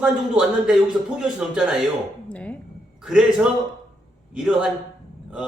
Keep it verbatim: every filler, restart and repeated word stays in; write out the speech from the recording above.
정도 왔는데 여기서 포기할 수는 없잖아요. 네. 그래서 이러한.